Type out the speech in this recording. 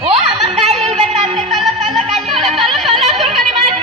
ও, আমার গাইল ইলবে তাতে, তলো, তলো, গাইল। তলো, তলো, তলো, চুলকানি।